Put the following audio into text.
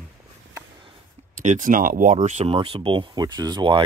It's not water submersible, which is why I